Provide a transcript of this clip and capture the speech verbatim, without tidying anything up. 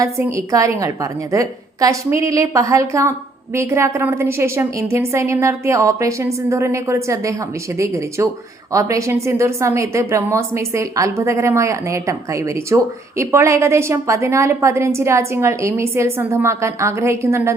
സിംഗ് ഇക്കാര്യങ്ങൾ പറഞ്ഞത്. കശ്മീരിലെ പഹൽഗാം ഭീകരാക്രമണത്തിന് ശേഷം ഇന്ത്യൻ സൈന്യം നടത്തിയ ഓപ്പറേഷൻ സിന്ദൂറിനെ കുറിച്ച് അദ്ദേഹം വിശദീകരിച്ചു. ഓപ്പറേഷൻ സിന്ദൂർ സമയത്ത് ബ്രഹ്മോസ് മിസൈൽ അത്ഭുതകരമായ നേട്ടം കൈവരിച്ചു. ഇപ്പോൾ ഏകദേശം പതിനാല് പതിനഞ്ച് രാജ്യങ്ങൾ ഈ മിസൈൽ സ്വന്തമാക്കാൻ ആഗ്രഹിക്കുന്നുണ്ടെന്നും.